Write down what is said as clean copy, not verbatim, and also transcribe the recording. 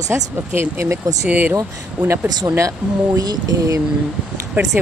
Porque me considero una persona muy perseverante.